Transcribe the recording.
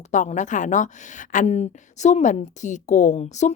ต้องนะคะเนาะ อันซุมมันขี้โกง ซุม